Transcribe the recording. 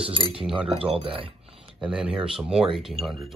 This is 1800s all day. And then here's some more 1800s.